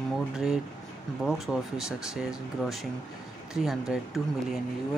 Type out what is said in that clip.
Moderate box office success, grossing 302 million.